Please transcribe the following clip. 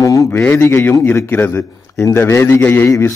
வேதிகையும் இருக்கிறது. இந்த வேதிகையை.